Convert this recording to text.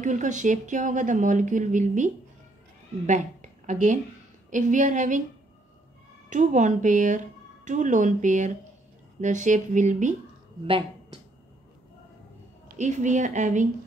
Molecule का shape क्या होगा? The molecule will be bent. Again, if we are having two bond pair, two lone pair, the shape will be bent. If we are having